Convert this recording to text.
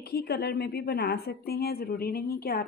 एक ही कलर में भी बना सकते हैं, ज़रूरी नहीं कि आप।